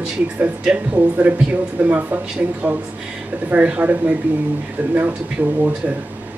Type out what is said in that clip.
Cheeks, there's dimples that appeal to the malfunctioning cogs at the very heart of my being that melt to pure water.